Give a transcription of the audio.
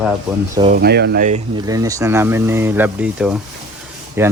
Hapon. So ngayon ay nilinis na namin ni Love dito. Yan.